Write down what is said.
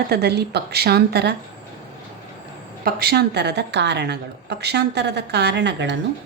ಭಾರತದಲ್ಲಿ ಪಕ್ಷಾಂತರದ ಕಾರಣಗಳು. ಪಕ್ಷಾಂತರದ ಕಾರಣಗಳನ್ನು.